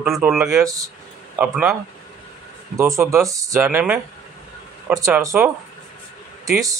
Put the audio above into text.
Total toll लगे अपना 210 जाने में और 430।